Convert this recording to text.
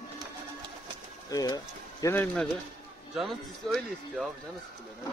Gene inmedi. Canı öyle istiyor abi, canı sıkılıyor.